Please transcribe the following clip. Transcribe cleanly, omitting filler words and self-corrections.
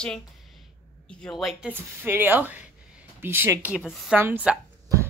If you like this video, be sure to give a thumbs up.